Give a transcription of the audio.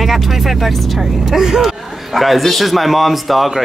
I got 25 bucks to Target. Guys, this is my mom's dog right